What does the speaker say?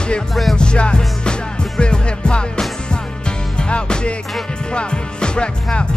Give real shots to real hip hoppers out there getting proper. Wreck house.